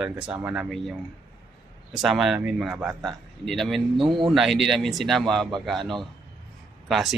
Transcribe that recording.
Kasama namin mga bata. Hindi namin nung una, hindi namin sinama, baka ano, klase.